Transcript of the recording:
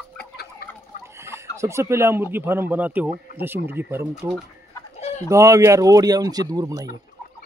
सबसे पहले आप मुर्गी फार्म बनाते हो, देसी मुर्गी फार्म, तो गांव या रोड या उनसे दूर बनाइए।